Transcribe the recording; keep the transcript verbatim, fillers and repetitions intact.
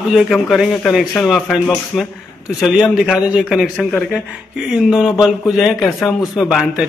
जो है कि हम करेंगे कनेक्शन वहाँ फैन बॉक्स में। तो चलिए हम दिखा दें जो कनेक्शन करके कि इन दोनों बल्ब को जो है कैसे हम उसमें बांधते हैं।